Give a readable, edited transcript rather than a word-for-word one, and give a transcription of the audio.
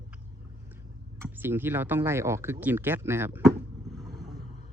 สิ่งที่เราต้องไล่ออกคือกลิ่นแก๊สนะครับ